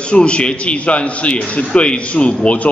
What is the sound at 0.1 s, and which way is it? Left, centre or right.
A man's voice, left.